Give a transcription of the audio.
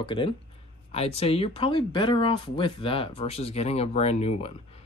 It in, I'd say you're probably better off with that versus getting a brand new one.